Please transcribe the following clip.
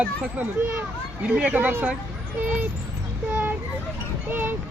Hadi saklanın. 20'ye kadar say. 3, 4, 5.